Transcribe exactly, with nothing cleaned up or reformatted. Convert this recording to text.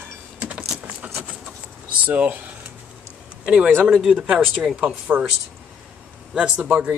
So, anyways, I'm gonna do the power steering pump first. That's the bugger.